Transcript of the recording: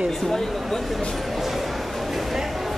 Mesmo.